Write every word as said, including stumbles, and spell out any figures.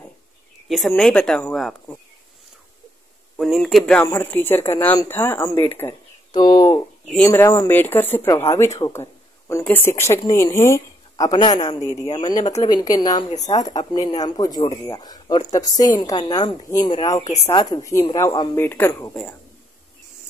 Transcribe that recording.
ये सब नहीं पता होगा आपको। उन इनके ब्राह्मण टीचर का नाम था अंबेडकर। तो भीमराव अंबेडकर से प्रभावित होकर उनके शिक्षक ने इन्हें अपना नाम दे दिया, मैंने मतलब इनके नाम के साथ अपने नाम को जोड़ दिया और तब से इनका नाम भीमराव के साथ भीमराव अंबेडकर हो गया।